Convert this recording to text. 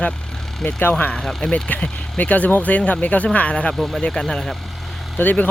ครับเมตร95ครับไอเมตร96เซนครับเมตร95นะครับผมอันเดียวกันนั่นแหละครับ ตัวนี้เป็น